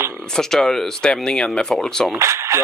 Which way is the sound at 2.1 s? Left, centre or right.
Right.